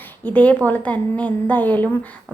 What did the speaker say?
ഇതേപോലെ തന്നെ എന്തായാലും.